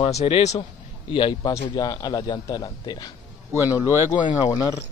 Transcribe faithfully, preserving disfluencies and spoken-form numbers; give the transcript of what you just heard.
Hacer eso y ahí paso ya a la llanta delantera. Bueno, luego de enjabonar.